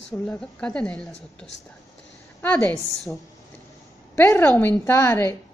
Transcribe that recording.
Sulla catenella sottostante. Adesso, per aumentare